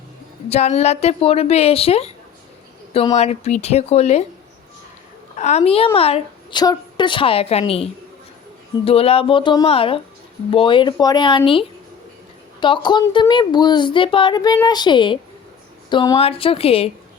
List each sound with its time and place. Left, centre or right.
0.4 s a woman's voice: left
5.4 s a woman's voice: left